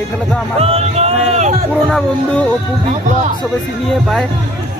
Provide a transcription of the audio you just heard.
এইফালে তো আমাৰ পুৰণা বন্ধু অপু বি ব্লগ, চবে চিনিয়ে পায়।